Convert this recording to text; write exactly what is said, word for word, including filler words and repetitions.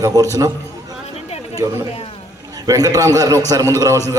కోరుచున్నాం. ఇంకెవరున్నారు? వెంకట్రామ్ గారిని ఒకసారి ముందుకు రావాల్సిందిగా.